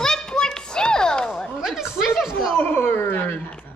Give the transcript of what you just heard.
Clipboard too. Oh, Where'd the scissors go? Clipboard.